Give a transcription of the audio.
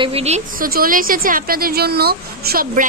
So চলে এসেছে আপনাদের জন্য সব।